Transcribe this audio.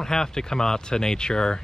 Have to come out to nature.